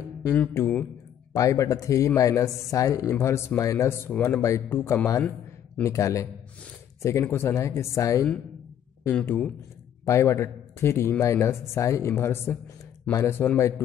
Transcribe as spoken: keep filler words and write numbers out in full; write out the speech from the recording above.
into pi बटा three minus sine inverse minus one by two का मान निकालें। सेकेंड क्वेश्चन है कि sine into pi बटा three minus sine inverse minus one by two.